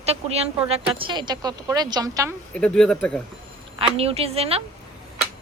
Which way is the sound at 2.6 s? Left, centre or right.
Centre.